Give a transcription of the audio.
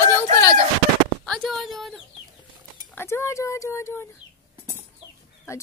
आ जाओ ऊपर आ जाओ, आ जाओ आ जाओ आ जाओ आ जाओ आ जाओ आ जाओ आ जाओ।